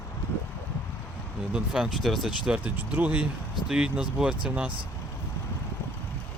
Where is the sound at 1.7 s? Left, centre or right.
Centre.